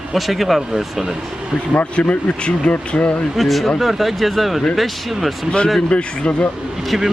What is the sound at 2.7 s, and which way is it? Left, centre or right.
Speech, left.